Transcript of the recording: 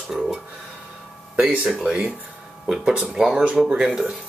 Screw. Basically, we'd put some plumber's lubricant.